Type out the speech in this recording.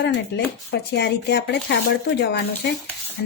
ને એટલે પછી આ રીતે આપણે થાબડતું જવાનું છે.